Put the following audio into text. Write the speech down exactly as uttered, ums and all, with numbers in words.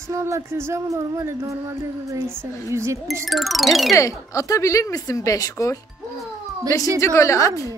Snorlax yazıyor ama normal, normalde de neyse. yüz yetmiş dört. Efe, atabilir misin beş gol? Beşinci golü at.